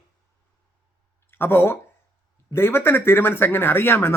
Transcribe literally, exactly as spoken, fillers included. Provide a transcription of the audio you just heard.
അപ്പോൾ ദൈവത്തിന്റെ തിരുമനസ് എങ്ങനെ അറിയാമെന്ന്.